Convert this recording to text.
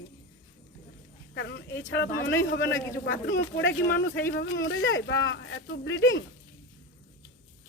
কারণ এছাড়া তো মনেই হবে না কিছু। বাথরুমে পড়ে কি মানুষ এইভাবে মরে যায় বা এত ব্লিডিং?